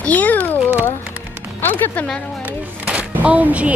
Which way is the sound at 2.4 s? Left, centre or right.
Centre.